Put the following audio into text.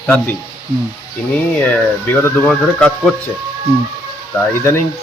তাঁতি, ইনি বিগত 2 মাস ধরে কাজ করছে। তা ইদানিং।